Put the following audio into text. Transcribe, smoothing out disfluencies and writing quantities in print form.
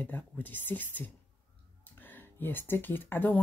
With the 60. Yes, take it. I don't want.